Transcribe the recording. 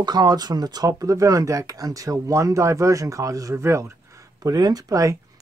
Cards from the top of the villain deck until one diversion card is revealed. Put it into play.